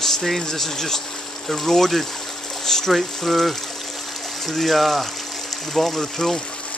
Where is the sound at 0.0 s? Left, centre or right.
Centre.